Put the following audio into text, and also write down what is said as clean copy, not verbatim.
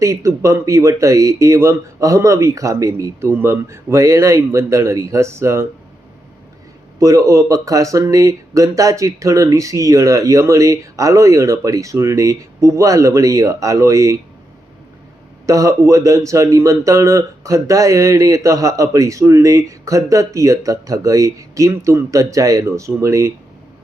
તુભ્ભંપી વટએ એવમ અહમવિ ખામેમિ તુમમ વયણાઈમ વંદણ રિહસ્સ. પુરઓ પખાસન્ને ગંતા ચિઠ્ઠણ નિસીયણા યમણે આલોયણ પડિસુર્ણે પુવ્વા લવણેય આલોયે. તહ ઉવદંસ નિમંત્રણ ખદ્દાયણે તહ અપરિસુર્ણે ખદ્દતીય તત્થ ગયે કિમ તુમ તજ્જાયનો સુમણે.